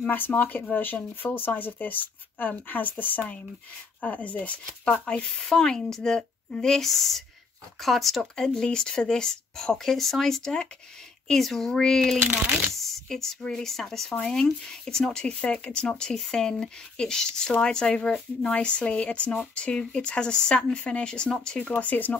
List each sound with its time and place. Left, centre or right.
0.0 s speech: left
5.2 s speech: centre
12.2 s speech: right
12.7 s speech: centre; by 22.2 s left